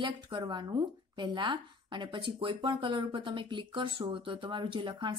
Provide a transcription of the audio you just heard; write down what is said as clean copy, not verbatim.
Select કરવાનું પહેલા અને પછી કોઈ પણ કલર ઉપર તમે ક્લિક કરશો તો તમારું જે લખાણ.